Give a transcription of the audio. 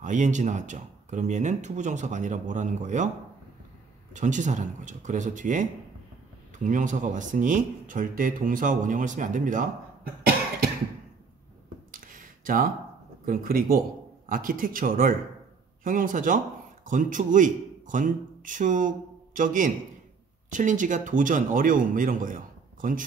ing 나왔죠. 그럼 얘는 to부정사가 아니라 뭐라는 거예요? 전치사라는 거죠. 그래서 뒤에 동명사가 왔으니 절대 동사 원형을 쓰면 안 됩니다. 자, 그럼 그리고 architectural 형용사죠. 건축의, 건축적인 challenge가 도전, 어려움 뭐 이런 거예요. 건축.